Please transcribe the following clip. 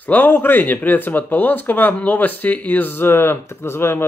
Слава Украине! Привет всем от Полонского. Новости из так называемой